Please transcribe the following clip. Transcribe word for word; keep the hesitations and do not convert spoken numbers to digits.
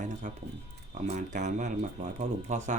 นะครับผมประมาณการว่าหลักร้อยเพราะหลวงพ่อสร้าง